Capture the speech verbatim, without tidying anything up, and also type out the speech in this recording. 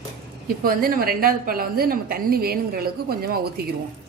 இப்போ வந்து நம்ம ரெண்டாவது பாலை வந்து நம்ம தண்ணி வேணுங்கிற அளவுக்கு கொஞ்சமாக ஊற்றிக்கிடுவோம்.